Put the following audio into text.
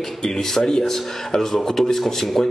y Luis Farías, a los locutores con 50